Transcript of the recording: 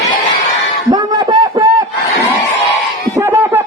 বাংলাদেশে। সেবা।